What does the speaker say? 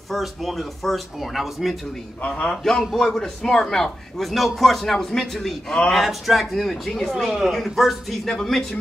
Firstborn of the firstborn, I was meant to lead. Young boy with a smart mouth, it was no question I was meant to lead. Abstract and in the genius league, but universities never mentioned.